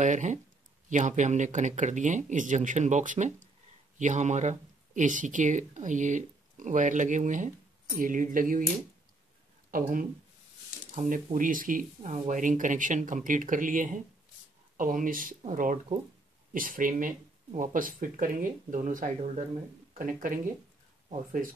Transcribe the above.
Wire हैं यहाँ पे हमने कनेक्ट कर दिए हैं इस जंक्शन बॉक्स में। यहाँ हमारा एसी के ये वायर लगे हुए हैं, ये लीड लगी हुई है। अब हमने पूरी इसकी wiring connection complete कर लिए हैं। अब हम इस रॉड को इस फ्रेम में वापस फिट करेंगे, दोनों साइड होल्डर में कनेक्ट करेंगे और फिर।